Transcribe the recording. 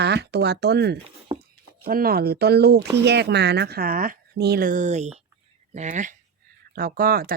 ตัวต้นหน่อหรือต้นลูกที่แยกมานะคะ นี่เลย นะ เราก็จะ